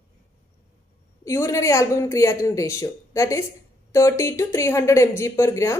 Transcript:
Urinary albumin creatinine ratio, that is 30 to 300 mg per gram.